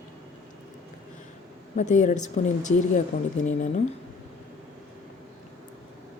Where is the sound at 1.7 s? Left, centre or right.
Left.